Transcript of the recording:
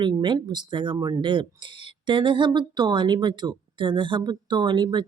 മേൽ പുസ്തകമുണ്ട്. തദ്ഹബു ത്വാലിബത്തു. തദ്ഹബു ത്വാലിബത്തു.